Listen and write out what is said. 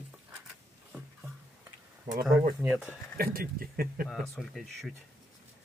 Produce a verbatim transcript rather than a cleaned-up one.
Так, Можно пробовать? Нет. А, солькой чуть-чуть.